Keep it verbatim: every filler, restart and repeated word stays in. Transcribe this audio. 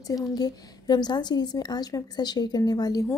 से होंगे। रमज़ान सीरीज़ में आज मैं आपके साथ शेयर करने वाली हूँ।